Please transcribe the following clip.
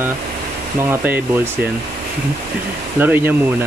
Mga pebbles yan. Laruin niya muna.